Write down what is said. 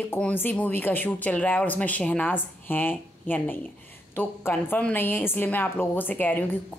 कौन सी मूवी का शूट चल रहा है और उसमें शहनाज हैं या नहीं है, तो कंफर्म नहीं है, इसलिए मैं आप लोगों से कह रही हूँ कि।